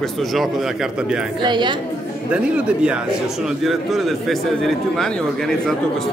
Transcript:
Questo gioco della carta bianca. Lei è? Danilo De Biasio, sono il direttore del Festival dei Diritti Umani e ho organizzato questo